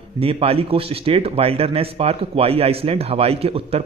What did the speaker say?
Na Pali Coast State Wilderness Park Kauai Island Hawaii के उत्तर